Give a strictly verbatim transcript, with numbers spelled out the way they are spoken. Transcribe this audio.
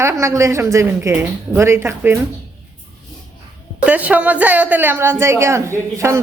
খারাপ লাগলে হেসম যাইবেন কে, ঘরেই থাকবেন। তো সময় যাই তাহলে আমরা যাই কেমন। সন্ধ্যা।